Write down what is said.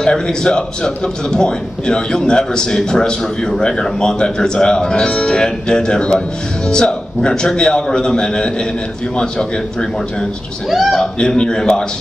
Everything's up to the point. You know, you'll never see press review a record a month after it's out. I mean, it's dead, dead to everybody. So we're going to trick the algorithm, and in a few months you'll get 3 more tunes just in your inbox.